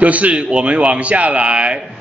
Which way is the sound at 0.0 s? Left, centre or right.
Right.